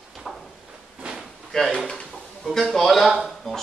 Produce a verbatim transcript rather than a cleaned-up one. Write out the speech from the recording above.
Ok? Coca-Cola non.